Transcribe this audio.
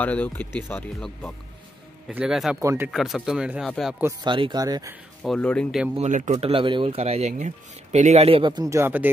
कारें देखो कितनी सारी है लगभग, इसलिए गाइस आप कांटेक्ट कर सकते हो मेरे से। यहाँ पे आपको सारी कारें और लोडिंग टेम्पो मतलब टोटल अवेलेबल कराए जाएंगे। पहली गाड़ी अब अपन जो यहाँ पे देख।